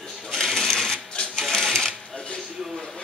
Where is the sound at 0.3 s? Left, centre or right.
Centre.